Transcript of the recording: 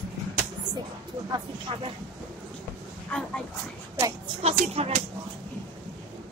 Sick, do you want to pass the camera? Right, pass the camera.